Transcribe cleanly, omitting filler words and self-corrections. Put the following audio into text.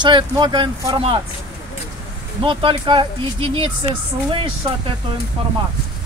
Много информации, но только единицы слышат эту информацию.